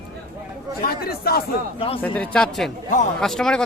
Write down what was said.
37 চাচ্ছেন। কাস্টমার।